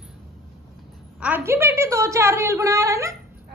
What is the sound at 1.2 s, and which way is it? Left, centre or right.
A woman's voice, centre.